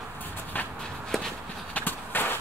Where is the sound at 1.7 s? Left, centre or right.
Left.